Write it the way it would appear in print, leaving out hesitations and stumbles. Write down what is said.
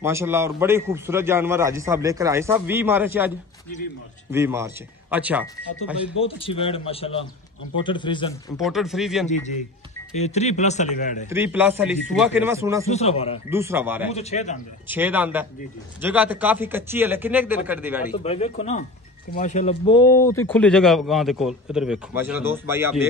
माशाल्लाह, और बड़े खूबसूरत जानवर हाजी साहब लेकर आए। साहब, 20 मार्च है आज? जी, 20 मार्च। 20 मार्च, अच्छा। हाँ, तो भाई बहुत अच्छी वैड़ है माशाल्लाह, imported Friesian. Imported Friesian. जी, ये 3 प्लस वाली वैड़ है। 3 प्लस वाली। सुआ किनवा सूना? दूसरा वार है। दूसरा वार है। मुंह तो 6 दंद है। 6 दंद है। जी। जगह तो काफी कच्ची है, कितने दिन कट दी वैड़ी? तो भाई देखो ना कि माशाल्लाह बहुत ही खुली जगह गां दे कोल, इधर देखो। माशाल्लाह दोस्त भाई आप।